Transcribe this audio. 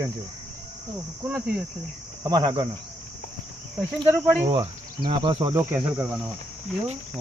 થયો. ઓહો, કોના થયું એક્સિડન્ટ? અમારા આગળનો. પૈસાની જરૂર પડી? હોવે. ને આપણે સોદો કેન્સલ કરવાનો હોય. એવું?